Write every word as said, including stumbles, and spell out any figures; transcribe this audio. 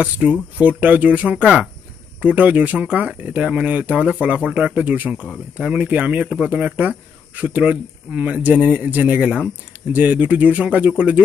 Two, ফোরটাও জোড় সংখ্যা, টুটাও জোড় সংখ্যা, এটা মানে তাহলে ফলাফলটা একটা জোড় সংখ্যা হবে। তার মানে কি, আমি একটা প্রথমে একটা সূত্র জেনে জেনে গেলাম যে দুটো জোড় সংখ্যা যোগ করলে জোড়।